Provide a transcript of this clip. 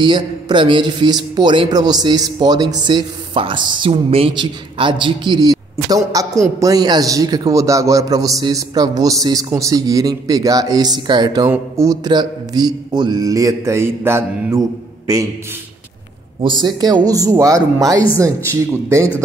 Para mim é difícil, porém para vocês podem ser facilmente adquiridos. Então acompanhem as dicas que eu vou dar agora para vocês conseguirem pegar esse cartão ultravioleta aí da Nubank. Você que é o usuário mais antigo dentro